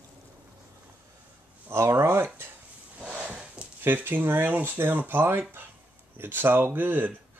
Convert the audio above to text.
Alright, 15 rounds down the pipe, it's all good.